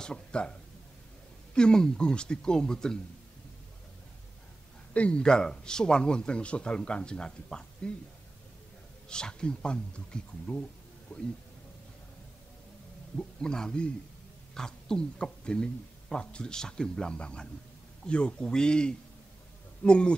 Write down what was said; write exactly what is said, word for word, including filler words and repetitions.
Wekdal Ki Menggung Stika mboten enggal sowan wonten ngarsa dalem Kanjeng Adipati. Saking pandugi kula kok mbok menawi katungkep dening prajurit saking Blambangan. Ya kuwi mung.